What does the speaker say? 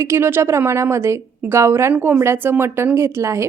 किलोच्या प्रमाणामध्ये गावरान कोंबड्याचं मटण घेतलं आहे.